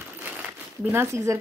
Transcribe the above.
बिना सीजर।